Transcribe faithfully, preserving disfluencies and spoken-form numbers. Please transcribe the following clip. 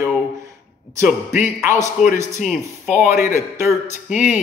To beat, outscore this team forty to thirteen.